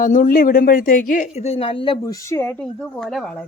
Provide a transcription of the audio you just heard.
നുള്ളി വിടുമ്പോഴത്തേക്ക് ഇത് നല്ല ബുഷിയായിട്ട് ഇതുപോലെ വളരും.